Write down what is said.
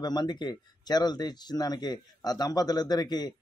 మందికి చీరలు తెచ్చిన దానికి ఆ దంపతులిద్దరికీ.